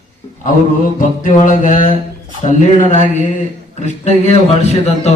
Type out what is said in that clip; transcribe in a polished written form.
ಅವರು ಭಕ್ತಿ ಒಳಗ ತಲ್ಲೀಣರಾಗಿ ಕೃಷ್ಣಗೆ ಹೊಳಸಿದಂತ.